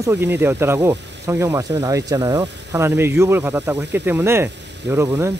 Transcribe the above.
속인이 되었다라고 성경 말씀에 나와 있잖아요. 하나님의 유업을 받았다고 했기 때문에 여러분은